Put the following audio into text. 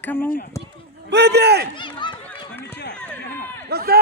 Кому? Выбей! Назад!